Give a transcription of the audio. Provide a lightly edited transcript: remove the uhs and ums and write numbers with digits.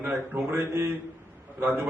Vinayak Thombare ji, Raju.